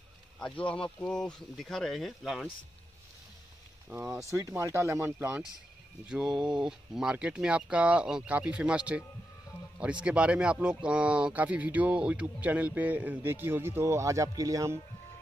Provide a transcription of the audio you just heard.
आज जो हम आपको दिखा रहे हैं plants, sweet Malta lemon plants, जो मार्केट में आपका काफ़ी फेमस है और इसके बारे में आप लोग काफ़ी video YouTube channel पे देखी होगी। तो आज आपके लिए हम